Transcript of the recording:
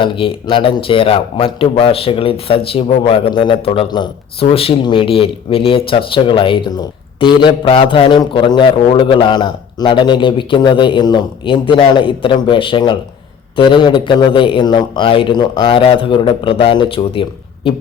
നൽകി നടൻ ജയറാം മറ്റു ഭാഷകളിൽ സജീവമാകുന്നതിനെ തുടർന്ന് സോഷ്യൽ മീഡിയയിൽ വലിയ ചർച്ചകളായിരുന്നു. തീരെ പ്രാധാന്യം കുറഞ്ഞ റോളുകളാണ് നടന് ലഭിക്കുന്നത് എന്നും എന്തിനാണ് ഇത്തരം വേഷങ്ങൾ തിരഞ്ഞെടുക്കുന്നത് എന്നും ആയിരുന്നു ആരാധകരുടെ പ്രധാന ചോദ്യം.